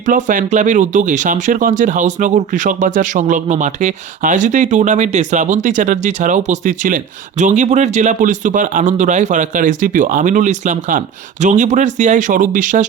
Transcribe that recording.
বিপ্লব fan ক্লাবের উদ্যোগে শামশেরগঞ্জের হাউসনগর কৃষক বাজার সংলগ্ন মাঠে আয়োজিত এই টুর্নামেন্টে শ্রাবন্তী চ্যাটার্জি ছাড়াও উপস্থিত ছিলেন জঙ্গিপুরের জেলা পুলিশ সুপার আনন্দ রায়, ফারাক্কার এসডিপিও আমিনুল ইসলাম খান, জঙ্গিপুরের সিআই স্বরূপ বিশ্বাস।